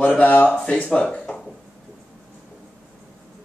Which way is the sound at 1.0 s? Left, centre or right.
Centre.